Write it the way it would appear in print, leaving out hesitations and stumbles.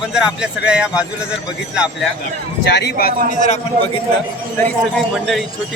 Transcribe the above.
आपण जर आपल्या सगळ्या या बाजूला जर बघितलं, आपल्या चारी बाजूंनी जर आपण बघितलं तरी सगळी मंडळी छोटी.